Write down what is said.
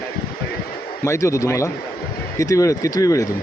माहिती होतं तुम्हाला? किती वेळ, कितवी वेळ आहे तुमची?